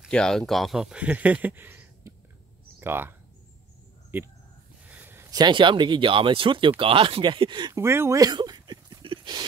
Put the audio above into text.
Chợ còn không? Còn. Sáng sớm đi cái giò mà sút vô cỏ cái quýu quýu.